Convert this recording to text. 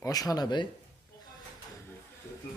Oshxona bay.